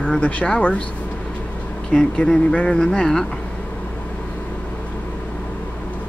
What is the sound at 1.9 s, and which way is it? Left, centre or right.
Speech, centre.